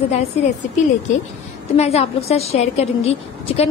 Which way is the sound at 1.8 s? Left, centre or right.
Left.